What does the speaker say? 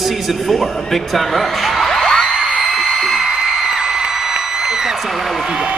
Season 4 of Big Time Rush. If that's all right with you guys.